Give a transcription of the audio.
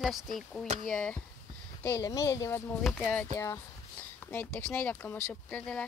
Kindlasti, kui teile meeldivad mu videod ja näiteks näidake oma sõpradele.